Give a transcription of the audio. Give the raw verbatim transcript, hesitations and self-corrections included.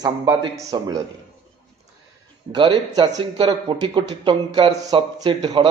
ସାମ୍ବାଦିକ ସମ୍ମିଳନୀ। ଗରିବ ଚାଷୀଙ୍କର କୋଟି କୋଟି ଟଙ୍କାର ସବସିଡି ହଡପ।